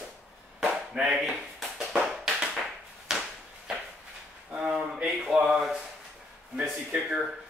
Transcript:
Maggie. 8 clogs, Missy Kicker.